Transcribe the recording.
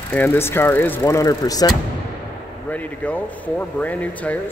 And this car is 100% ready to go. 4 brand new tires.